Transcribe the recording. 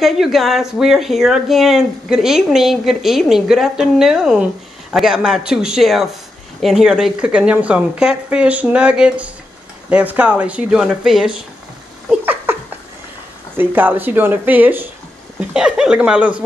Okay, you guys, we're here again. Good evening, good evening, good afternoon. I got my two chefs in here. They cooking them some catfish nuggets. That's Collie, she doing the fish. See, Collie, she doing the fish. Look at my little